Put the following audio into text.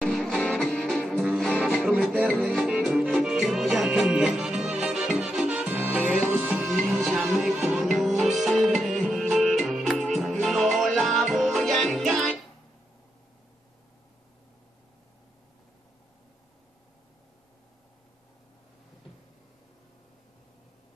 Prometerle que voy a cambiar, pero si ella me conoce bien, no la voy a engañar.